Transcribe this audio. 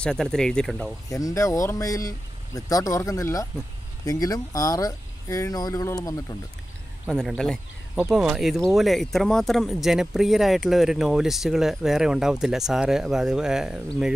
പശ്ചാത്തലത്തിൽ എഴുതിയിട്ടുണ്ടാവും? എന്റെ ഓർമ്മയിൽ വ്യക്തമായിട്ട് ഓർക്കുന്നില്ല, എങ്കിലും 6-7 നോവലുകളോളം വന്നിട്ടുണ്ടല്ലേ. ഒപ്പം ഇതുപോലെ ഇത്രമാത്രം ജനപ്രിയരായിട്ടുള്ള ഒരു നോവലിസ്റ്റുകൾ വേറെ ഉണ്ടാവത്തില്ല. സാറ് അത്.